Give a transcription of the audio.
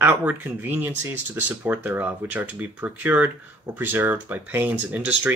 Outward conveniencies to the support thereof, which are to be procured or preserved by pains and industry.